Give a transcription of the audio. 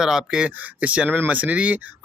आपके इस चैनल में मशीनरी।